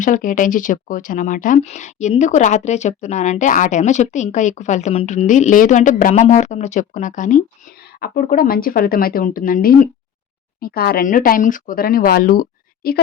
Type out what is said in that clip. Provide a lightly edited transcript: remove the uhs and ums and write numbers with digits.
నిమిషాలు కేటాయించి చెప్పుకోవచ్చు అనమాట. ఎందుకు రాత్రే చెప్తున్నానంటే ఆ టైంలో చెప్తే ఇంకా ఎక్కువ ఫలితం ఉంటుంది. లేదు అంటే బ్రహ్మ ముహూర్తంలో చెప్పుకున్నా కానీ అప్పుడు కూడా మంచి ఫలితం అయితే ఉంటుందండి. ఇక ఆ రెండు టైమింగ్స్ కుదరని వాళ్ళు ఇక